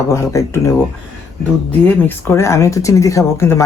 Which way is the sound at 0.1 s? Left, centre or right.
Centre.